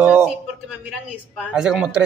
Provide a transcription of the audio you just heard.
Sí, porque me miran hispana. Hace como 3